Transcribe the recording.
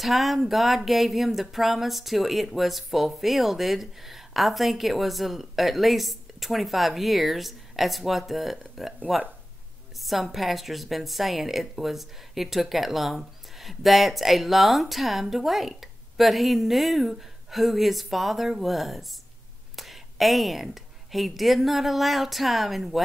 time God gave him the promise till it was fulfilled, I think it was at least 25 years. That's what some pastors been saying. It took that long. That's a long time to wait. But he knew who his father was. And he did not allow time and